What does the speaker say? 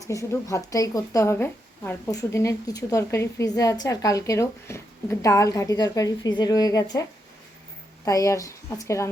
আজকে শুধু ভাতটাই করতে হবে। আর পরশু দিনের কিছু তরকারি ফ্রিজে আছে, আর কালকেরও ডাল ঘাটি তরকারি ফ্রিজে রয়ে গেছে, তাই আর আজকে রান্না।